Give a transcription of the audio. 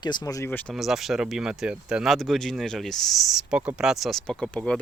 Jest możliwość, to my zawsze robimy te nadgodziny, jeżeli jest spoko praca, spoko pogoda.